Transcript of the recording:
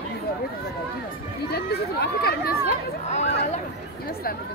ሊደንሱት ነው። አፍሪካ ይመስላሉ።